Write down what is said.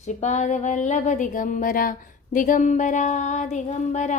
Shripad Vallabh Digambara Digambara Digambara.